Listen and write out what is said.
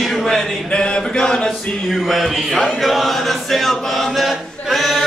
You any, never gonna see you any. I'm gonna sail upon that.